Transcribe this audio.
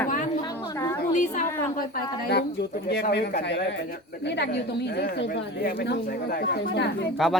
พรุ่งนี้เช้าก่อนค่อยไปก็ได้ลุง อยู่ตรงแยกแม่คำไสก็ได้ นี่ดักอยู่ตรงนี้ แยกแม่คำไสก็ได้ครับ ครับ.